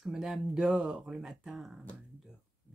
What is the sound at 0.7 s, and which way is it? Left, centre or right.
Speech, centre.